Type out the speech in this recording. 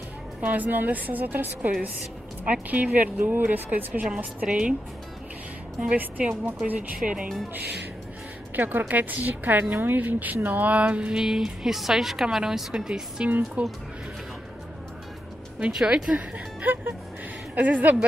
Mas não dessas outras coisas. Aqui, verduras, coisas que eu já mostrei. Vamos ver se tem alguma coisa diferente. Aqui, ó, croquetes de carne, 1,29. Rissóis de camarão, 1,55. 28? Às vezes